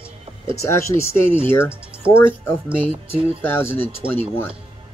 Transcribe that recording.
It's actually stated here, 4th of May 2021.